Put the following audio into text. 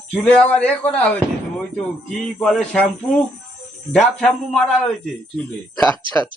চুলে আবার এ করা হয়েছে তো, ওই তো কি বলে শ্যাম্পু, ডাব শ্যাম্পু মারা হয়েছে চুলে। আচ্ছা আচ্ছা।